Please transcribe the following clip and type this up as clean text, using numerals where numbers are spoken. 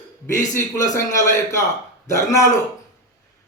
BC కుల సంఘాల యొక్క ధర్నాలు.